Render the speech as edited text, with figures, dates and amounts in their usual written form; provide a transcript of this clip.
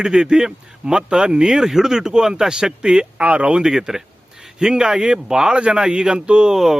ಹಿಡಿತೈತಿ ಮತ್ತು ನೀರು ಹಿಡಿದು ಇಟ್ಕುವಂಥ ಶಕ್ತಿ ಆ ರೌಂದಿಗೈತ್ರಿ. ಹಿಂಗಾಗಿ ಭಾಳ ಜನ ಈಗಂತೂ.